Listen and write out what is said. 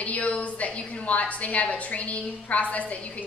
Videos that you can watch. They have a training process that you can